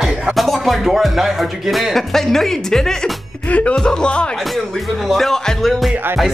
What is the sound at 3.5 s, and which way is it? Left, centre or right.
Speech, left.